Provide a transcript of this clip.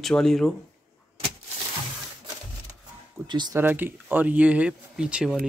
वाली रो कुछ इस तरह की, और ये है पीछे वाली।